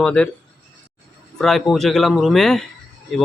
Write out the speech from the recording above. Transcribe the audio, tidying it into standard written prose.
আমাদের প্রায় পৌঁছে গেলাম রুমে। এবং।